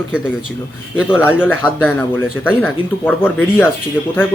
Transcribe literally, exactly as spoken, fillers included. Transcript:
খেতে গেছিল, এ তো লাল জলে হাত দেয় না বলেছে, তাই না? কিন্তু পরপর বেরিয়ে আসছে যে কোথায়।